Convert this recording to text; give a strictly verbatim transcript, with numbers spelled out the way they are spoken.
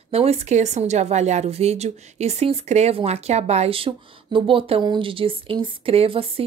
Não esqueçam de avaliar o vídeo e se inscrevam aqui abaixo no botão onde diz inscreva-se.